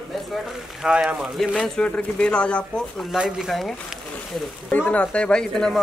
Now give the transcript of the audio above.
हाँ यार, ये मेन स्वेटर की बेल आज आपको लाइव दिखाएंगे। ये देखो इतना आता है भाई, इतना मैं।